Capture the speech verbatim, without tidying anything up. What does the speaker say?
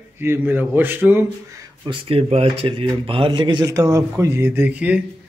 ये मेरा वॉशरूम। उसके बाद चलिए मैं बाहर लेके चलता हूँ आपको। ये देखिए।